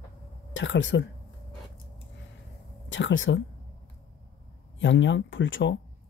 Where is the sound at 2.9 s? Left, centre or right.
Left.